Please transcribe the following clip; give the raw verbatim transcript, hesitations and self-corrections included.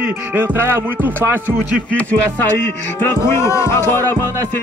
Entrar é muito fácil, o difícil é sair. Tranquilo, agora, mano, é sem.